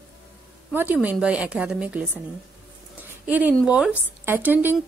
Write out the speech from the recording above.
What do you mean by academic listening? It involves attending